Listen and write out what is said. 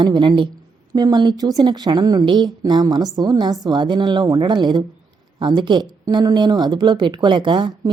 వినండి. మిమ్మల్ని చూసిన క్షణం నుండి నా మనసు నా స్వాధీనంలో ఉండడం లేదు. అందుకే నన్ను నేను అదుపులో పెట్టుకోలేక మీ